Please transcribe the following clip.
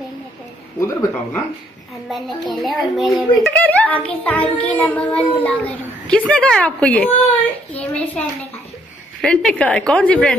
उधर बताओ ना। मैंने खेले और मैंने पाकिस्तान की नंबर 1 ब्लॉगर हूँ। किसने कहा है आपको ये? ये मेरे फ्रेंड ने कहा। फ्रेंड ने कहा है? कौन सी फ्रेंड?